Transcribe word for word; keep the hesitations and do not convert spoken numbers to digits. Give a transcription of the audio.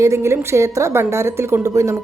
ഏതെങ്കിലും ക്ഷേത്ര ഭണ്ഡാരത്തിൽ കൊണ്ടുപോയി നമുക്ക്.